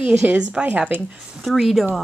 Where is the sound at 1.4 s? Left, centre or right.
Centre.